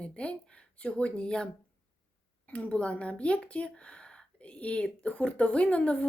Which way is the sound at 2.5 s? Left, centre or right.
Centre.